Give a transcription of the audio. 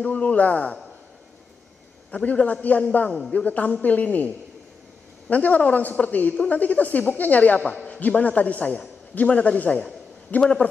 Dulu lah. Tapi dia udah latihan bang, dia udah tampil ini. Nanti orang-orang seperti itu, nanti kita sibuknya nyari apa? Gimana tadi saya? Gimana tadi saya? Gimana